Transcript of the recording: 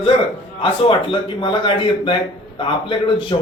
जर असं वाटलं की मला गाडी येत नाही, तर आपल्याकडे.